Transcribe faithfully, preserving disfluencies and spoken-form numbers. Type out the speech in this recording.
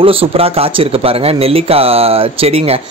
இவ்வளோ சூப்பராக காய்ச்சிருக்கு பாருங்கள் நெல்லிக்காய் செடிங்க.